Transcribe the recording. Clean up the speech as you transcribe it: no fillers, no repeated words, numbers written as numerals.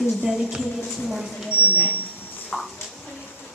Is dedicated to my family.